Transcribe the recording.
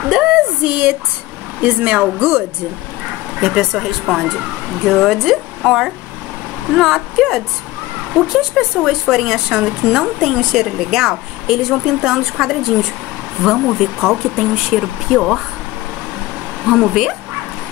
Does it smell good? E a pessoa responde: good or not good. O que as pessoas forem achando que não tem um cheiro legal, eles vão pintando os quadradinhos. Vamos ver qual que tem um cheiro pior? Vamos ver?